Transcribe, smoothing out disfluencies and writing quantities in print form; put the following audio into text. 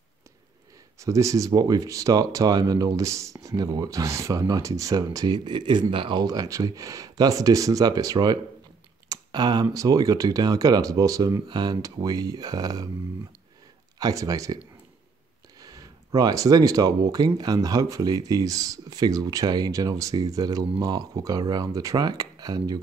So this is what we've start time and all this never worked on this phone, 1970. It isn't that old actually. That's the distance, that bit's right. So what we've got to do now, go down to the bottom and we activate it. Right, so then you start walking and hopefully these figures will change, and obviously the little mark will go around the track and you'll